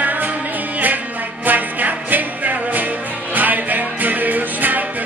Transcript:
And likewise Captain Farrell. I then produced my